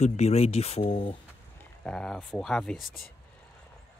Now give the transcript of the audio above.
Should be ready for harvest.